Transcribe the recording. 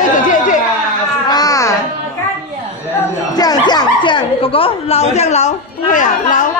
去去啊！这样这样这样，哥哥捞这样捞，不会啊捞。